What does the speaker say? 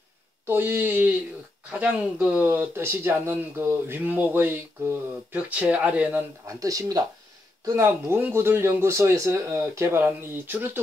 또 이 가장 그 뜨시지 않는 그 윗목의 그 벽체 아래에는 안 뜨십니다. 그러나 무음구들 연구소에서 개발한 이 주루트.